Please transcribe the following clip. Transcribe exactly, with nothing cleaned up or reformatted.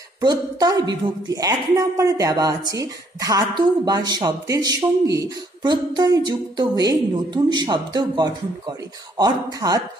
প্রত্যয় বিভক্তি এক নম্বরে দেওয়া আছে, ধাতু বা শব্দের সঙ্গে প্রত্যয় যুক্ত হয়ে নতুন শব্দ গঠন করে, অর্থাৎ।